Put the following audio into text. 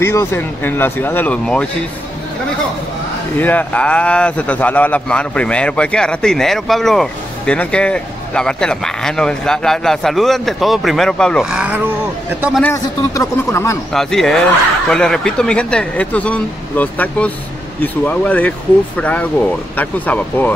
En la ciudad de Los Mochis. Mira, mijo. Mira, ah, se te va a lavar las manos primero. Pues hay que agarrarte dinero, Pablo. Tienes que lavarte las manos. La salud ante todo primero, Pablo. Claro. De todas maneras, esto no te lo comes con la mano. Así es. Pues les repito, mi gente, estos son los tacos y su agua de Jufrago. Tacos a vapor.